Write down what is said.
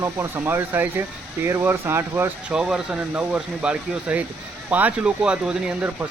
પણ સમાવેશ થાય છે. 13 વર્ષ, 8 વર્ષ, 6 વર્ષ અને 9 વર્ષની બાળકીઓ સહિત 5 લોકો આ ધોધની અંદર.